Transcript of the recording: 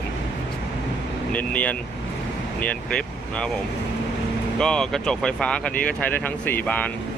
เนียนเนียนเนียนกริบนะครับผม ก็กระจกไฟฟ้าคันนี้ก็ใช้ได้ทั้ง 4 บาน